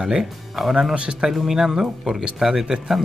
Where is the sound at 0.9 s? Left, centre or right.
Right.